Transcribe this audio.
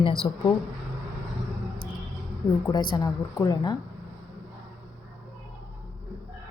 ಸೊಪ್ಪು ಇವು ಕೂಡ ಚೆನ್ನಾಗಿ ಹುರ್ಕೊಳ್ಳೋಣ.